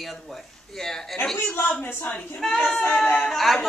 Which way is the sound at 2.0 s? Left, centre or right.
Left.